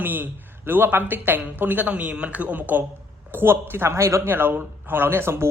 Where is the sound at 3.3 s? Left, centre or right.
Right.